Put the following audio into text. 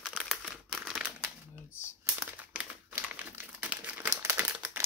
Let's.